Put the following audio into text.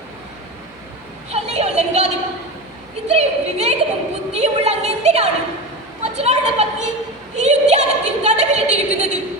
അല്ലയോ ലങ്കാധിപ, ഇത്രയും വിവേകവും ബുദ്ധിയുമുള്ള അങ്ങ് എന്തിനാണ് മറ്റൊരാളുടെ പത്നി ഈ ഉദ്യാനത്തിൽ തടവിലിട്ടിരിക്കുന്നത്?